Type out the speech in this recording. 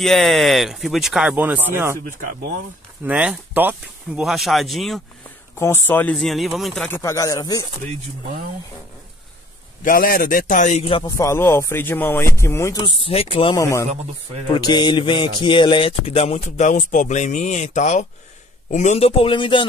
É fibra de carbono assim, ó. Fibra de carbono. Né? Top, emborrachadinho. Consolezinho ali. Vamos entrar aqui pra galera ver. Freio de mão. Galera, detalhe aí que o Japa falou, ó, o freio de mão aí que muitos reclamam, mano. Do freio, porque ele vem aqui elétrico e dá uns probleminha e tal. O meu não deu problema ainda.